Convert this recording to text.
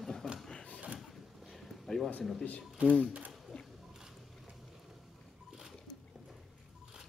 Ahí vas a hacer noticia.